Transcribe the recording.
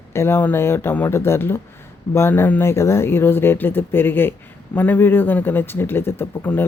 ఎలా ఉన్నాయో టమాటా ధరలు బాగానే ఉన్నాయి కదా. ఈరోజు రేట్లు అయితే పెరిగాయి. మన వీడియో కనుక నచ్చినట్లయితే తప్పకుండా.